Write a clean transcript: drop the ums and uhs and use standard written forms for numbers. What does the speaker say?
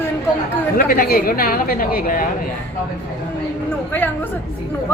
นกลมกลืน เราเป็นนางเอกแล้วนะเราเป็นนางเอกแล้วอะไรอย่างเงี้ย หนูก็ยังรู้สึกหนูก็